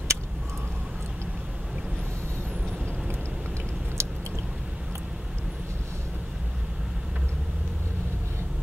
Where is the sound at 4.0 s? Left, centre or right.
Right.